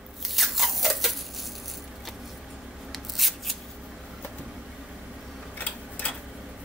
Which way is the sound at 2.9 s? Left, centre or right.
Centre.